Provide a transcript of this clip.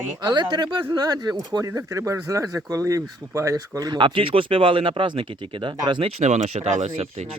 Але треба знати, у хорі так треба ж знати, коли вступаєш, коли мовчиш. А птічку співали на праздники тільки, да? Да. Праздничне воно вважалося Праздничне. птичка.